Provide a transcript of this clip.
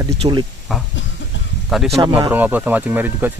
Diculik. Hah? Tadi sempat ngobrol-ngobrol sama Cing Mary juga.